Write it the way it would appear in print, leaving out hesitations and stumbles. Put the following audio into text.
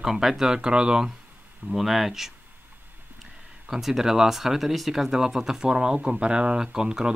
Competidor Crodo Munech. Considere las características de la plataforma al comparar con Crodo.